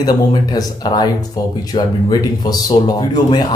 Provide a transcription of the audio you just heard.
The moment has arrived for which you have been waiting for so long. Video में।